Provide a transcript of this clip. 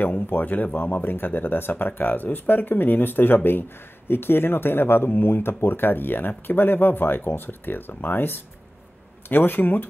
Um pode levar uma brincadeira dessa para casa. Eu espero que o menino esteja bem e que ele não tenha levado muita porcaria, né? Porque vai levar, vai, com certeza. Mas eu achei muito